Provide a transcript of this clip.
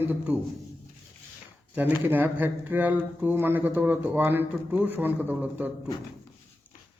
কিন্তু টু। জানি কিনা ফ্যাক্টোরিয়াল টু মানে কত বলতো? One into two সমান কত বলতো? টু।